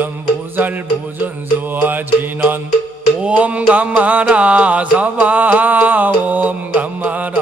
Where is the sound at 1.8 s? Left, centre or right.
Right.